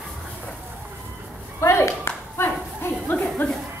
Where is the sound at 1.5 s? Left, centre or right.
Left.